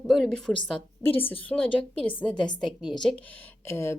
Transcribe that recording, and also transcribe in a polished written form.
Böyle bir fırsat birisi sunacak, birisi de destekleyecek.